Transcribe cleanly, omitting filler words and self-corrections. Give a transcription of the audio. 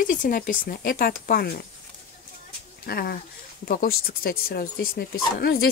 Видите, написано, это от панны. Упаковщица, кстати, сразу здесь написано. Ну, здесь.